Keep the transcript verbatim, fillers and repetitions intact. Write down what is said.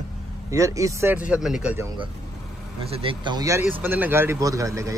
यार इस साइड से शायद मैं निकल जाऊंगा, मैं ऐसे देखता हूँ। यार इस बंदे ने गाड़ी बहुत गलत लगाई।